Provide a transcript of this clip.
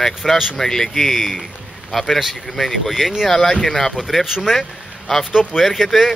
Να εκφράσουμε αλληλεγγύη απέναντι στη συγκεκριμένη οικογένεια, αλλά και να αποτρέψουμε αυτό που έρχεται.